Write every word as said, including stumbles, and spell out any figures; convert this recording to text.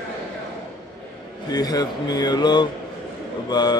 He helped me a lot, but.